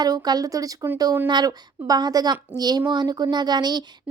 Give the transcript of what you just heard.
కళ్ళు తుడుచుకుంటూ ఉన్నారు బాధగా. ఏమో అనుకున్నా కానీ.